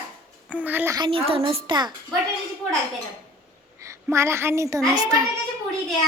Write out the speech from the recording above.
मला हानी तो नुसता. बटाट्याची फोड आली त्याच्यात. मला हानी तो नुसता. अरे बटाट्याची फोडी द्या.